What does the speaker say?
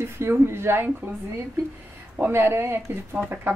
Filme já, inclusive. Homem-Aranha aqui de ponta cabeça.